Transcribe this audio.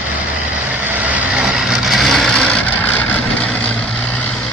(no speech)